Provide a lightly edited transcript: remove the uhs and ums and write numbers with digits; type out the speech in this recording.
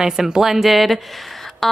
Nice and blended.